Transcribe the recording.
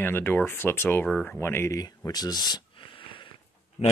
And the door flips over 180, which is